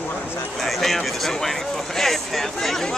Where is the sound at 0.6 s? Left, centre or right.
Centre.